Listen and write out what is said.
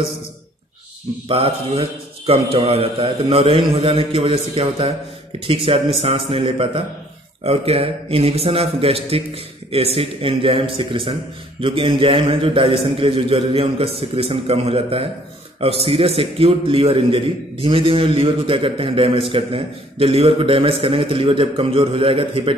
Path जो है कम चौड़ा हो जाता है। तो नैरोइंग हो जाने की वजह से क्या होता है कि ठीक से आदमी सांस नहीं ले पाता। और क्या है, inhibition of gastric acid enzyme secretion, जो कि एंजाइम है जो डाइजेशन के लिए जो जरूरी है उनका सिक्रेशन कम हो जाता है। और serious acute liver injury, धीमे धीमे लीवर को क्या करते हैं, डैमेज करते हैं। जब लीवर को डैमेज करेंगे तो लीवर जब कमजोर हो जाएगा तो।